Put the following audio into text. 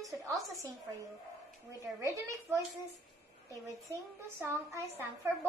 Would also sing for you. With their rhythmic voices, they would sing the song I sang for.